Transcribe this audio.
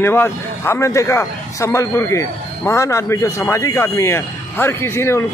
धन्यवाद। हमने देखा संबलपुर के महान आदमी जो सामाजिक आदमी है, हर किसी ने उनको।